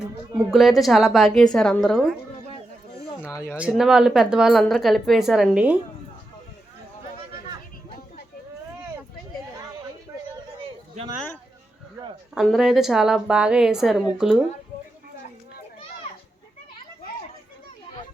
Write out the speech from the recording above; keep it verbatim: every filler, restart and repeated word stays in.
ముగ్గులు అయితే చాలా బాగా వేశారు అందరూ. చిన్నవాళ్ళు పెద్దవాళ్ళు అందరూ కలిపి వేశారండి. అందరూ అయితే చాలా బాగా వేశారు ముగ్గులు.